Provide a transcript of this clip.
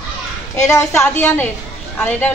এটা হচ্ছে আদিয়ানের, আর এটা।